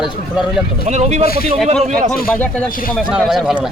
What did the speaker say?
School খোলা রইলাম তো। মানে রবিবার, প্রতি রবিবার, রবিবার এখন বাজার টাজার কিরকম এখন? না, বাজার ভালো না।